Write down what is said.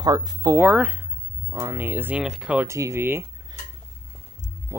Part 4 on the Zenith Color TV. We'll